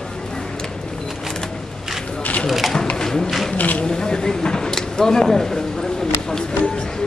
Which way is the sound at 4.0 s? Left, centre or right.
Centre.